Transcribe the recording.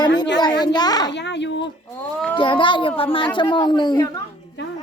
นิดเดียวเองย่า ย่าอยู่ เกี่ยวได้อยู่ประมาณชั่วโมงหนึ่ง จ้า